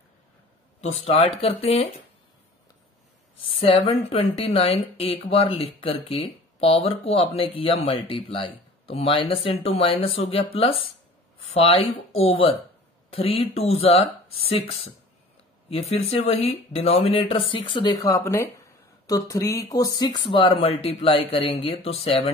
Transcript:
तो स्टार्ट करते हैं। 729 एक बार लिख करके पावर को आपने किया मल्टीप्लाई, तो minus into minus हो गया प्लस 5 ओवर 3 2 6। ये फिर से वही डिनोमिनेटर 6 देखा आपने, तो 3 को 6 बार मल्टीप्लाई करेंगे तो 7।